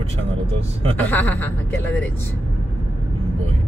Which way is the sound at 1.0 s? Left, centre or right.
Centre.